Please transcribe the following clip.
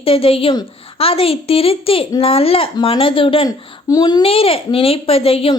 அதை திருத்தி நல்ல மனதுடன் முன்னேற நினைப்பதையும்.